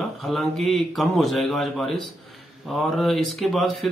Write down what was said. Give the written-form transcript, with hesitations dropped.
हालांकि कम हो जाएगा आज बारिश, और इसके बाद फिर।